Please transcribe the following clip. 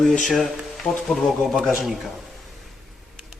Się pod podłogą bagażnika.